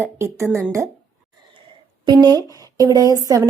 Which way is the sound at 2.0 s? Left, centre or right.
Right.